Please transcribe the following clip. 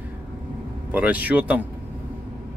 По расчетам.